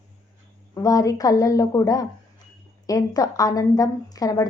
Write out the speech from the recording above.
వారి కళ్ళల్లో కూడా ఎంతో ఆనందం కనబడుతుంది.